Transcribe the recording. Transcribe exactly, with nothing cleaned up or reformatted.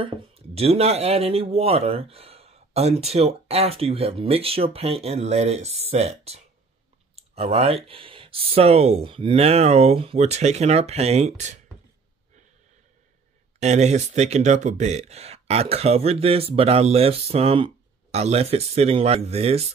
Do not add any water until after you have mixed your paint and let it set. All right. So now we're taking our paint and it has thickened up a bit. I covered this, but I left some, I left it sitting like this.